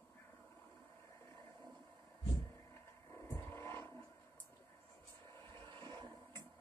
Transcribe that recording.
(no speech)